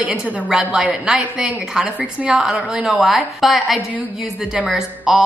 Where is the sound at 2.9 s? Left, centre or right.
Centre.